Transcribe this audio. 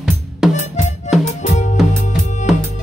(no speech)